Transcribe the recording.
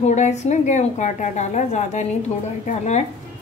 थोड़ा इसमें गेहूं का आटा डाला, ज़्यादा नहीं, थोड़ा ही डाला है।